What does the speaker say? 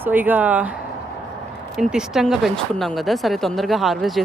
So ఇక ఇంత ఇష్టంగా పెంచుకున్నాం కదా, సరే తొందరగా హార్వెస్ట్.